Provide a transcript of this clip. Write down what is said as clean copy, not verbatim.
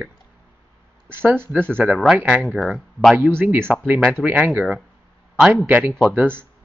Since this is at the right angle, by using the supplementary angle, I'm getting for this